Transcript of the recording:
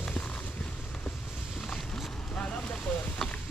แล้วมันจะเปิด